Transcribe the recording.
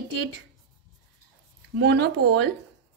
Monopole.